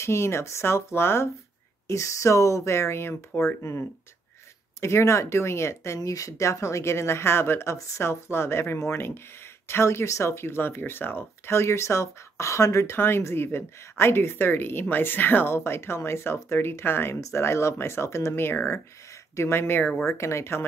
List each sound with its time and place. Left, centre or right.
0.0 s speech: left
1.9 s speech: left
5.9 s speech: left
20.1 s speech: left